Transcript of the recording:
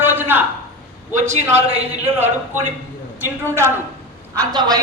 రోజున వచ్చి 4-5 ఇళ్ళు అడుక్కొని తింటుంటాను. అంత.